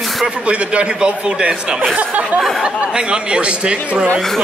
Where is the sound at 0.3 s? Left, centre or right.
Right.